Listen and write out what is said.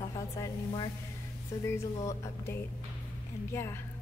Outside anymore. So there's a little update, and yeah.